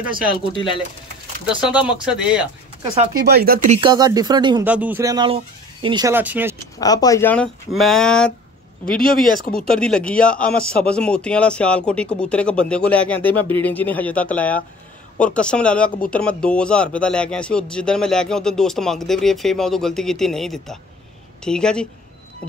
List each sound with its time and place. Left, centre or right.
0.6 s speech: centre
1.4 s speech: centre
2.8 s speech: centre
3.3 s speech: right; by 4.6 s centre
4.6 s speech: centre
6.8 s speech: centre
9.5 s speech: centre